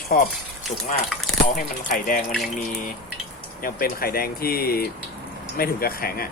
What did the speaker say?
ชอบสุกมาก เอาให้มันไข่แดงมันยังเป็นไข่แดงที่ ไม่ถึงกับแข็งอ่ะ